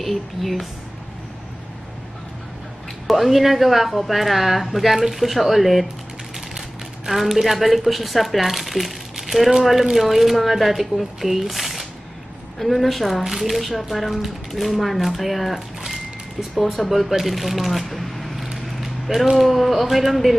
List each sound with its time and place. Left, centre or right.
0.0 s speech: centre
3.1 s speech: centre
7.4 s speech: centre
17.2 s shuffling cards: centre
19.3 s speech: centre